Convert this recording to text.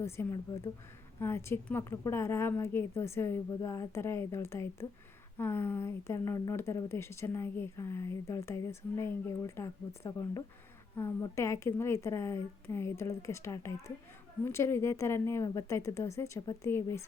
ದೋಸೆ ಮಾಡ್ಬೋದು. ಚಿಕ್ಕ ಮಕ್ಕಳು ಕೂಡ ಆರಾಮಾಗಿ ದೋಸೆ ಒಯ್ಬೋದು, ಆ ಥರ ಎದ್ದೇಳ್ತಾಯಿತ್ತು. ಈ ಥರ ನೋಡ್ತಾ ಇರ್ಬೋದು ಎಷ್ಟು ಚೆನ್ನಾಗಿ ಎದ್ದೇಳ್ತಾ ಇದೆ. ಸುಮ್ಮನೆ ಹಿಂಗೆ ಉಲ್ಟಾ ಹಾಕ್ಬೋದು ತಗೊಂಡು. ಮೊಟ್ಟೆ ಹಾಕಿದ್ಮೇಲೆ ಈ ಥರ ಎದ್ದೇಳೋದಕ್ಕೆ ಸ್ಟಾರ್ಟ್ ಆಯಿತು. ಮುಂಚೆಯೂ ಇದೇ ಥರನೇ ಬರ್ತಾಯಿತ್ತು ದೋಸೆ. ಚಪಾತಿ ಬೇಯಿಸಿ.